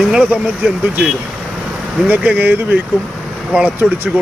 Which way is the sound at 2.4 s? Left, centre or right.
Right.